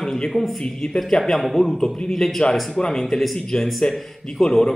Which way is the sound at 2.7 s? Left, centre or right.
Centre.